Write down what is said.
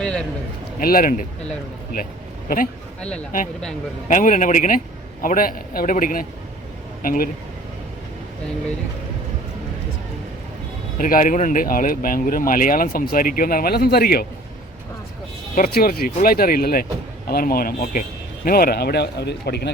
എല്ലാവരും ഉണ്ട്. എല്ലാവരും ഉണ്ട്. എല്ലാവരും ഉണ്ട്. അല്ലേ? ഏ? അല്ലല്ല, ഒരു ബാംഗ്ലൂരിൽ. ബാംഗ്ലൂർ തന്നെ പഠിക്കണേ? അവിടെ എവിടെ പഠിക്കണേ ബാംഗ്ലൂർ? ബാംഗ്ലൂർ. ഒരു കാര്യം കൂടെ ഉണ്ട്, ആള് ബാംഗ്ലൂർ മലയാളം സംസാരിക്കുമെന്നാണ്. മലയാളം സംസാരിക്കുമോ? കുറച്ച് കുറച്ച്, ഫുള്ളായിട്ട് അറിയില്ലല്ലേ? അതാണ് മൗനം. ഓക്കെ, നിങ്ങൾ പറ, അവിടെ അവർ പഠിക്കണ.